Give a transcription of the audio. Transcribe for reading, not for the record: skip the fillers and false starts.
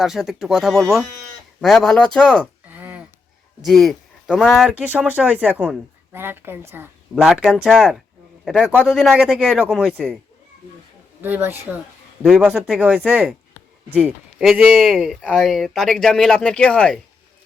তার সাথে একটু কথা বলবো। ভাইয়া ভালো আছো? হ্যাঁ। জি, তোমার কি সমস্যা হয়েছে এখন? Blood cancer. Blood cancer. এটা কতদিন আগে থেকে এরকম হয়েছে? 2 বছর। 2 বছর থেকে হয়েছে। জি, এই যে তারেক জামিল আপনার কে হয়?